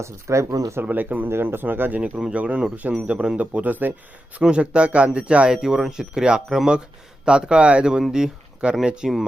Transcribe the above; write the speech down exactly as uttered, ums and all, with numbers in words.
Subscribe करून जसं bell icon म्हणजे घंटा नका, जेणेकरून तुमच्याकडे नोटिफिकेशन तुमच्यापर्यंत पोहोचत नाही. करू शकता, कांद्याच्या आयातीवरून शेतकरी आक्रमक, तात्काळ आयातबंदी करण्याची.